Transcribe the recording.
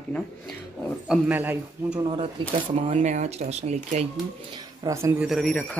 पीना। और अब मैं लाई हूँ जो नवरात्रि का सामान, मैं आज राशन लेके आई हूँ। राशन भी उधर अभी रखा।